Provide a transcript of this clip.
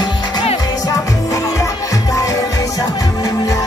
Neša pula, ba re neša pula.